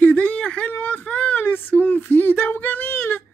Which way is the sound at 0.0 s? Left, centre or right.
Centre.